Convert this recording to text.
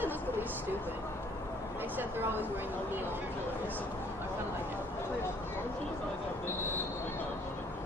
Look the least stupid. Except they're always wearing the neon colors. I kind of like it.